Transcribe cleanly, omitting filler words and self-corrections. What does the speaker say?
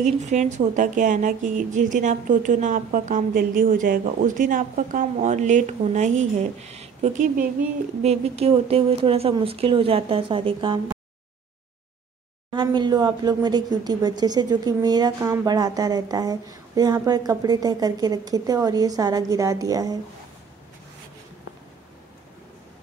लेकिन फ्रेंड्स होता क्या है ना कि जिस दिन आप सोचो ना आपका काम जल्दी हो जाएगा, उस दिन आपका काम और लेट होना ही है, क्योंकि बेबी के होते हुए थोड़ा सा मुश्किल हो जाता है सारे काम। यहाँ मिल लो आप लोग मेरे क्यूटी बच्चे से, जो कि मेरा काम बढ़ाता रहता है। तो यहाँ पर कपड़े तय करके रखे थे और ये सारा गिरा दिया है।